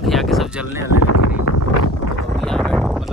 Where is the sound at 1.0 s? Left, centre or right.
Left.